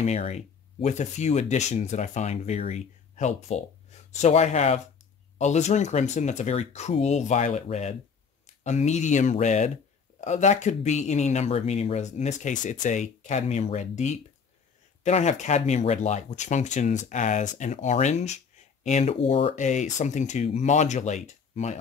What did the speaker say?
Primary with a few additions that I find very helpful. So I have Alizarine Crimson, that's a very cool violet red, a medium red, that could be any number of medium reds. In this case, it's a cadmium red deep. Then I have cadmium red light, which functions as an orange and or a something to modulate my